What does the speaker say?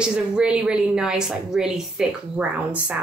Which is a really, really nice, like really thick round sound.